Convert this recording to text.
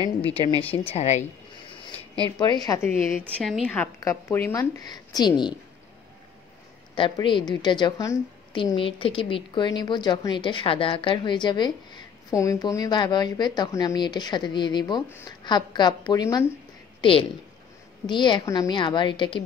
Bitter machine ছাড়াই। এরপরে সাথে দিয়ে দিচ্ছি আমি হাফ কাপ পরিমাণ চিনি। তারপরে এই দুইটা যখন 3 মিনিট থেকে বিট করে নিব, যখন এটা সাদা আকার হয়ে যাবে, ফোমি ফোমি ভাব আসবে, তখন আমি এটার সাথে দিয়ে দিব হাফ কাপ পরিমাণ তেল। দিয়ে এখন আমি আবার এটাকে